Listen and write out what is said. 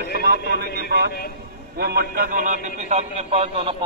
समाप्त होने के बाद वो मटका जो ना डीपी साहब के पास जो ना।